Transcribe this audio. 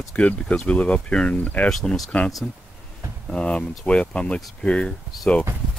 It's good because we live up here in Ashland, Wisconsin. It's way up on Lake Superior, so.